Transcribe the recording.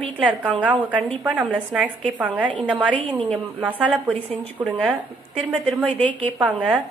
வீட்டில் இருக்காங்க, அவங்க கண்டிப்பாக நம்மளை ஸ்நாக்ஸ் கேட்பாங்க. இந்த மாதிரி நீங்கள் மசாலா பொரி செஞ்சு கொடுங்க, திரும்ப திரும்ப இதே கேட்பாங்க.